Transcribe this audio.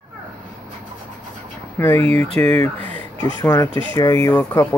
Hey YouTube, just wanted to show you a couple